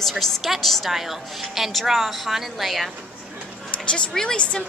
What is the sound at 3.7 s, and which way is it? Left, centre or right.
Speech, left.